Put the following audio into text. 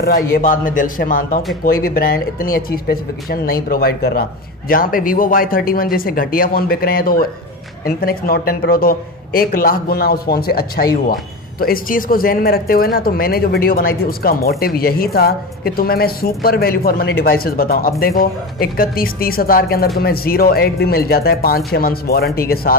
रहा। ये बात मैं दिल से मानता हूँ कि कोई भी ब्रांड इतनी अच्छी स्पेसिफिकेशन नहीं प्रोवाइड कर रहा। जहाँ पे Vivo Y31 जैसे घटिया फ़ोन बिक रहे हैं, तो Infinix Note 10 Pro तो 1 लाख गुना उस फ़ोन से अच्छा ही हुआ। तो इस चीज़ को जहन में रखते हुए ना, तो मैंने जो वीडियो बनाई थी उसका मोटिव यही था कि तुम्हें मैं super value for money devices बताऊं। अब देखो 31-30 हज़ार के अंदर तुम्हें 08 भी मिल जाता है 5-6 मंथ्स वारंटी के साथ।